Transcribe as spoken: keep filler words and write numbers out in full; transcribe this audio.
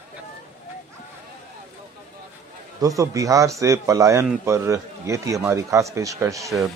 दोस्तों, बिहार से पलायन पर ये थी हमारी खास पेशकश।